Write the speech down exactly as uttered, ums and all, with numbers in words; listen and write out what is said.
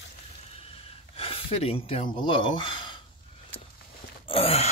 Fitting down below.